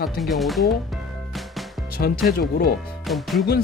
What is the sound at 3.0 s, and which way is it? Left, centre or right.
Speech, centre.